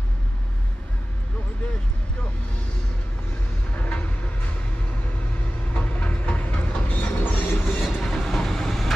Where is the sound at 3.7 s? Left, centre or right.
Left.